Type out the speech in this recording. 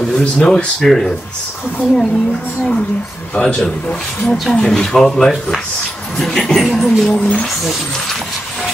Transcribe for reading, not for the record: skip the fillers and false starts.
There is no experience, ここには理由がないのです。 Bhajan バジャン can be called lifeless. こんなふうに言われます。